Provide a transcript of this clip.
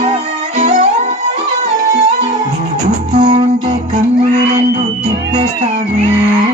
నిన్ను చూస్తూ ఉంటే కన్నులు రెండు తిప్పేస్తావే.